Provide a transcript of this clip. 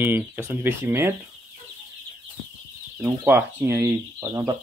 Questão de investimento. Tem um quartinho aí, fazer uma